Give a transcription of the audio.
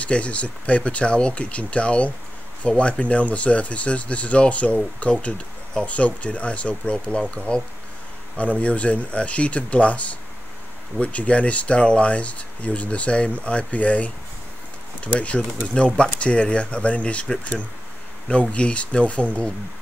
Case it's a paper towel, kitchen towel, for wiping down the surfaces. This is also coated or soaked in isopropyl alcohol, and I'm using a sheet of glass, which again is sterilised using the same IPA to make sure that there's no bacteria of any description, no yeast, no fungal